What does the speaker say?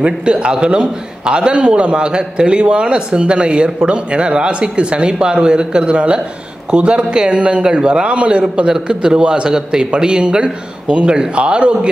விட்டு அகலும். அதன் மூலமாக தெளிவான சிந்தனை ஏற்படும். என ராசிக்கு சனி பார்வை இருக்கிறதுனால குதர்க்க எண்ணங்கள் வராமல் இருப்பதற்கு திருவாசகத்தை படியுங்கள். உங்கள் ஆரோக்கிய